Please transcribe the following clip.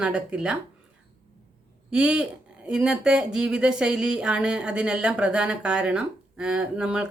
നടക്കില്ല. ഈ ഇന്നത്തെ ജീവിതശൈലി ആണ് അതിനെല്ലാം പ്രധാന കാരണം. നമ്മൾ.